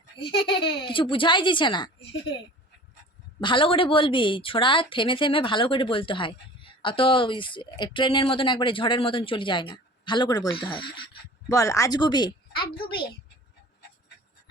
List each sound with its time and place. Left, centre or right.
0.2 s a woman's voice: left
3.4 s a woman's voice: left